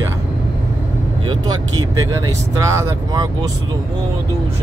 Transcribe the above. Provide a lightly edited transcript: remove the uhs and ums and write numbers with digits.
E eu tô aqui pegando a estrada com o maior gosto do mundo.